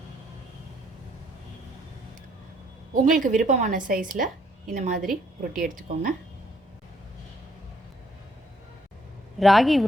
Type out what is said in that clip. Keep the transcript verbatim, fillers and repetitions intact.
உங்களுக்கு விருப்பமான சைஸில் இந்த மாதிரி உருட்டி எடுத்துக்கோங்க. ராகி.